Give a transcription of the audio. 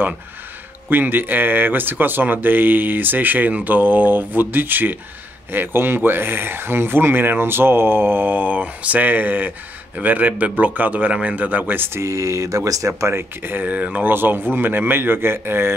Quindi questi qua sono dei 600 VDC. Comunque un fulmine non so se verrebbe bloccato veramente da questi apparecchi, non lo so, un fulmine è meglio che